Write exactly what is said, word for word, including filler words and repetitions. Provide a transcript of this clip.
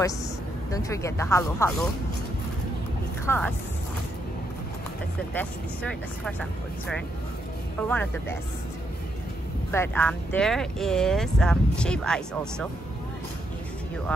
Course, don't forget the halo halo, because that's the best dessert as far as I'm concerned, or one of the best. But um, there is um, shaved ice also if you are.